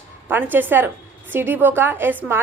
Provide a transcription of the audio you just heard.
పనిచేశారు. సిడిఓగా ఎస్.